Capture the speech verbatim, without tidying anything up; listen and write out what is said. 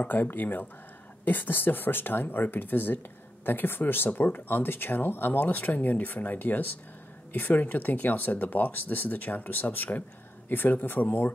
Archived email. If this is your first time or repeat visit, thank you for your support on this channel. I'm always trying new and different ideas. If you're into thinking outside the box, this is the channel to subscribe. If you're looking for more